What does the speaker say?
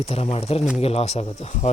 ಈ ಥರ ಮಾಡಿದ್ರೆ ನಿಮಗೆ ಲಾಸ್ ಆಗೋದು.